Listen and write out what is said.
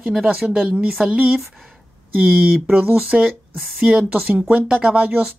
Generación del Nissan Leaf y produce 150 caballos.